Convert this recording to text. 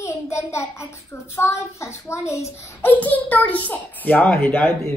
And then that extra 5 plus 1 is 1836. Yeah, he died.